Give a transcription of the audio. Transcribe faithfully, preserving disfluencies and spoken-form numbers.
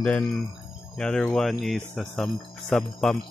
Then the other one is a sub, sub pump.